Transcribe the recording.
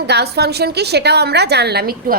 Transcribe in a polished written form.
Gauss function কি সেটাও আমরা জানলাম একটু।